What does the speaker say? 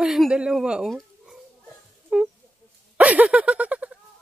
Ang dalawa, oh.